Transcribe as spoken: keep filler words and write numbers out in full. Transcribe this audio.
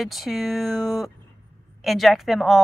To inject them all.